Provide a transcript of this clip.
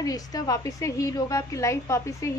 रिश्ता वापस से हील होगा, आपकी लाइफ वापस से।